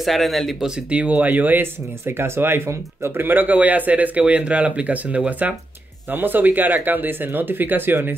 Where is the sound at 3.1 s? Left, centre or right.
Right.